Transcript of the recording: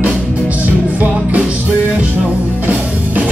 So fucking special.